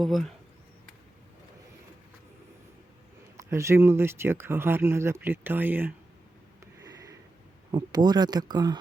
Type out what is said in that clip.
Жимолость як гарно заплітає. Опора така.